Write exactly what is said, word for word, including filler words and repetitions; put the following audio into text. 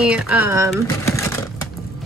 Um,